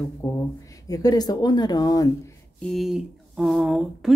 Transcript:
없고, 예, 그래서 오늘은 이